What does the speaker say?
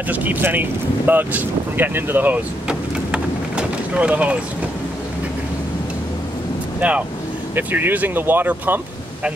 Just keeps any bugs from getting into the hose. Store the hose. Now, if you're using the water pump and